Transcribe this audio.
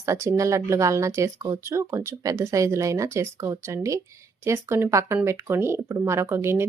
చిన్న లడ్లు కావాలన్నా చేసుకోవచ్చు, కొంచెం పెద్ద సైజులో అయినా చేసుకోవచ్చు అండి. చేసుకొని పక్కన పెట్టుకొని ఇప్పుడు మరొక గిన్నె.